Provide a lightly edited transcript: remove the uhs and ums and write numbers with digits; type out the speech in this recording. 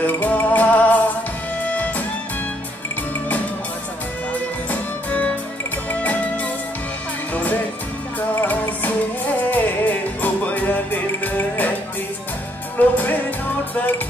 නොදැක්කාසේ ඔබ යනෙන හැටි නොපෙනුනත්.